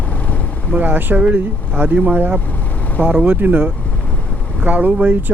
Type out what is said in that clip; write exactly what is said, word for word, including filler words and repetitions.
मग अशा वेळी आदिमाया पार्वतीनं काळूबाईच्या.